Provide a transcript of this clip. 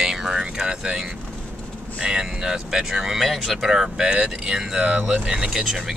Game room kind of thing, and bedroom. We may actually put our bed in the kitchen.